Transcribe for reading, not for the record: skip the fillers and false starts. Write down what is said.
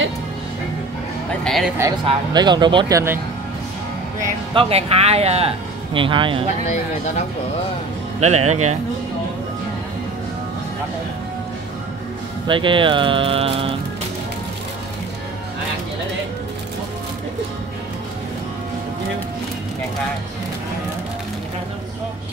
Lấy thẻ đi, thẻ có xài. Lấy con robot trên đi. Có 1.200 à. 1.200 à. Đi người ta đóng cửa. Lấy lẹ đây kìa. Lấy cái Ai ăn gì lấy đi. Nhiêu? 1.200.